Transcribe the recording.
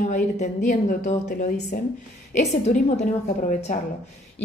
Va a ir tendiendo, todos te lo dicen. Ese turismo tenemos que aprovecharlo.